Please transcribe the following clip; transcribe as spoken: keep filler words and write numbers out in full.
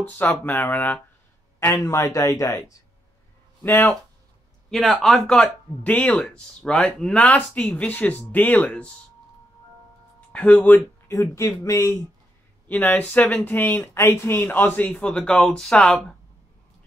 Submariner and my day date. Now, you know, I've got dealers, right? Nasty, vicious dealers who would who'd give me, you know, seventeen, eighteen Aussie for the gold sub.